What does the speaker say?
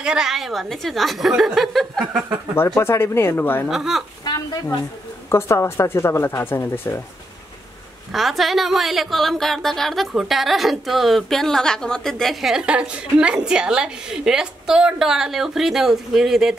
आयो भन्दैछु झन्। भरे पछाडि पनि हेर्नु भएन? कस्तो अवस्था थियो तपाईँलाई थाहा छैन त्यसो भए? थाहा छैन, मैले कलम काट्दा काट्दा खुट्टा र त्यो पेन लगाएको मात्रै देखेर मान्छेहरूलाई यस्तो डरले उफ्रिँदै उफ्रिँदै।